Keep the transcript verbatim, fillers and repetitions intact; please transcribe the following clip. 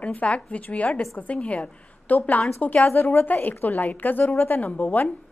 Fact which we are discussing here. तो plants को क्या ज़रूरत है? एक तो लाइट का ज़रूरत है, नंबर वन।